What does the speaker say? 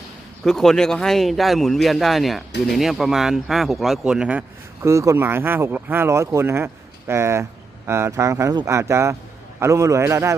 คือคนเนี่ยก็ให้ได้หมุนเวียนได้เนี่ยอยู่ในเนี้ยประมาณ500-600 คนนะฮะคือกฎหมาย500 คนนะฮะแต่ทางสาธารณสุขอาจจะอารมณ์อร่วยให้เราได้